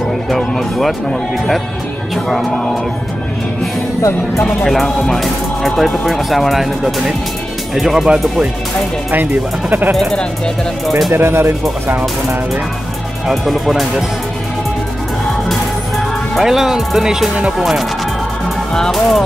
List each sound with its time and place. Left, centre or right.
0.3 s speech: centre
2.2 s speech: centre
4.5 s speech: centre
9.1 s speech: right
9.9 s speech: centre
10.9 s speech: centre
11.1 s speech: right
13.3 s speech: centre
16.3 s speech: centre
18.7 s speech: centre